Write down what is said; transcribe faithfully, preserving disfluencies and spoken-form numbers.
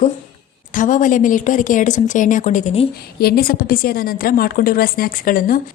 ತವಾ ಒಲೆ ಮೇಲೆ ಇಟ್ಟು ಅದಕ್ಕೆ ಎರಡು ಚಮಚ ಎಣ್ಣೆ ಹಾಕೊಂಡಿದ್ದೀನಿ. ಎಣ್ಣೆ ಸ್ವಲ್ಪ ಬಿಸಿಯಾದ ನಂತರ ಮಾಡ್ಕೊಂಡಿರುವ ಸ್ನ್ಯಾಕ್ಸ್ಗಳನ್ನು.